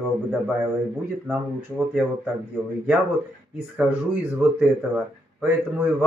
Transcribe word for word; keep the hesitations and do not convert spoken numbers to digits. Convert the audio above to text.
Бы добавила, и будет нам лучше. Вот я вот так делаю. Я вот исхожу из вот этого. Поэтому и